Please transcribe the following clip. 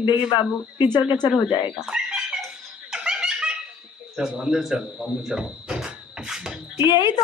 देखिए बाबू कीचड़ कचर हो जाएगा। चलो अंदर चलो, अंदर चलो। यही तो।